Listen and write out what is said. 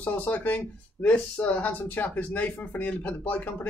Soul Cycling. This handsome chap is Nathan from the Independent Bike Company.